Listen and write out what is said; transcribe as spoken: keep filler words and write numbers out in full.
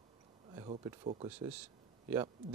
I hope it focuses. Yeah.